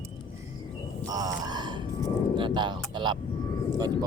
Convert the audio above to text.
หน้าตาของตลับ ก็จะประ